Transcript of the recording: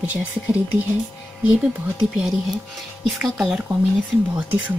बाजार से खरीदी है। ये भी बहुत ही प्यारी है। इसका कलर कॉम्बिनेशन बहुत ही सुंदर।